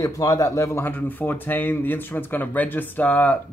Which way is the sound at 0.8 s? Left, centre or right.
Left.